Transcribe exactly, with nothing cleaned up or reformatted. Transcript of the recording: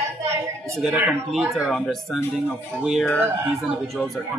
Is to get a complete uh, understanding of where these individuals are coming.